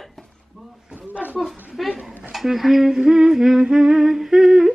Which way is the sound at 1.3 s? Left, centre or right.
Centre.